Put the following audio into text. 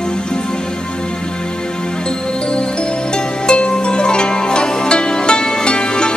(no speech)